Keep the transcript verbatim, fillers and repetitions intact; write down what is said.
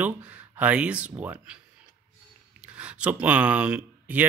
High is one. So um, here.